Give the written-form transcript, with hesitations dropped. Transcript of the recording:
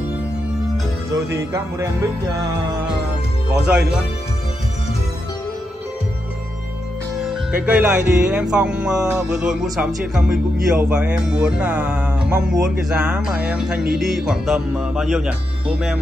Rồi thì các model mic có dây nữa. Cái cây này thì em Phong vừa rồi mua sắm trên Khang Minh cũng nhiều, và em muốn là mong muốn cái giá mà em thanh lý đi khoảng tầm bao nhiêu nhỉ? Hôm em.